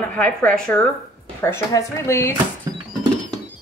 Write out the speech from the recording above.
High pressure. Pressure has released.